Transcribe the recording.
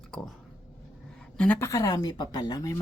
Ko. Na napakarami pa pala. May